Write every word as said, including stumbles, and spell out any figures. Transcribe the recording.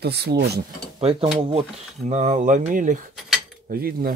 Это сложно. Поэтому вот на ламелях видно.